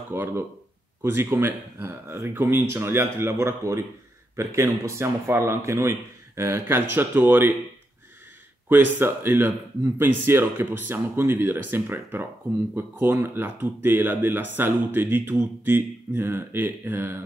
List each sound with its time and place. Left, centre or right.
0.1 s a man's voice: right
8.6 s speech: right